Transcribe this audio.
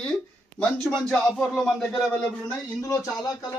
మంచి మంచి ఆఫర్లు మన దగ్గర అవైలబుల్ ఉన్నాయి. ఇందులో చాలా కలర్.